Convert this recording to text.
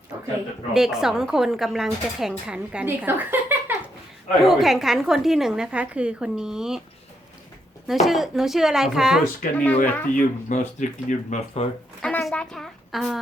Jag kan inte prata. เด็กสองคนกำลังจะแข่งขันกันค่ะ ผู้แข่งขันคนที่หนึ่งนะคะ คือคนนี้ หนูชื่ออะไรคะ Varför fuskar ni och äter jordnöts, dricker jordnöts för? Amanda ค่ะ เอ่